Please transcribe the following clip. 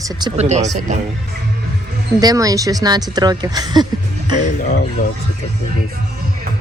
Це по 10, так? Де мої 16 років? L, A, да, це також десь.